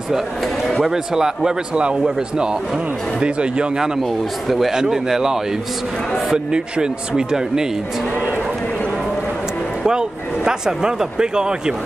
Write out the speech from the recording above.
That whether it's halal or whether it's not, these are young animals that we're ending their lives for nutrients we don't need. Well, that's another big argument.